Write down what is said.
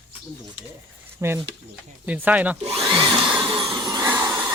มันดูดเด้ แมน ดูดแห้ง ดินไส้เนาะ